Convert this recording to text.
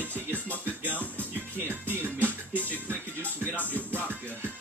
Till your smoker gone, you can't feel me. Hit your clinker juice and get off your rocker.